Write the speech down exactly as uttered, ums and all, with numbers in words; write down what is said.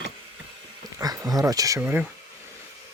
Гаряче ще варив.